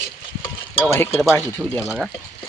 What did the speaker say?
तेव्हा इकडे भाजी ठेवली आहे बघा.